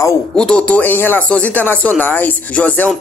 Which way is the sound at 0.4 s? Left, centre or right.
Centre.